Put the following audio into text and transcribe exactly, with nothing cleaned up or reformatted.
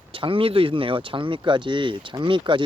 장미도 있네요. 장미까지, 장미까지.